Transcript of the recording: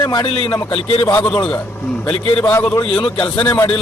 ಮಾಡಿಲ್ಲ. ಈ ನಮ್ಮ ಕಲಿಕೇರಿ ಭಾಗದೊಳಗ ಏನೂ ಕೆಲಸನೇ ಮಾಡಿಲ್ಲ.